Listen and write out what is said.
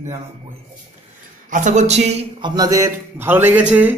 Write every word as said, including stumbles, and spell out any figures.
নিরানব্বই। আশা করছি আপনাদের ভালো লেগেছে।